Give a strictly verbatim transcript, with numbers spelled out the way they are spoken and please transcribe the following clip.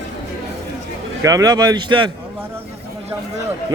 Kamil abi hayırlı işler. Allah razı olsun hocam, buyur.